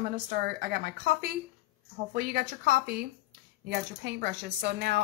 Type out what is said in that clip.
I'm gonna start, I got my coffee. Hopefully you got your coffee. You got your paintbrushes. So now